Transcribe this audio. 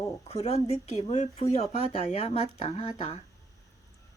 그런 느낌을 부여받아야 마땅하다.